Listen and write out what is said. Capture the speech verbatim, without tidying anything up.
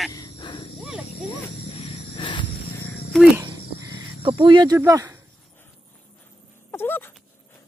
Uy, kapuya jud ba?